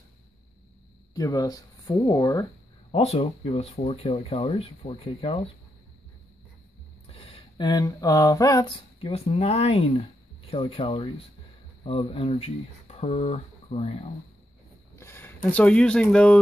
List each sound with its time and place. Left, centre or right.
1.1 s speech: centre
7.1 s speech: left
15.0 s speech: centre